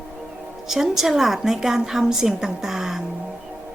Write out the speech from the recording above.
ฉันฉลาดในการทำสิ่งต่างๆ